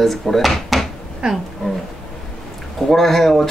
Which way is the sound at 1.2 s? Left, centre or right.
Right.